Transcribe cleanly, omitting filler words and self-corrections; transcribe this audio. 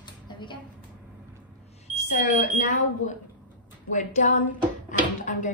There we go. So now we're done, and I'm going